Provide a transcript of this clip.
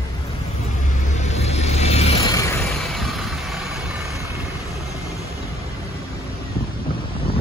(no speech)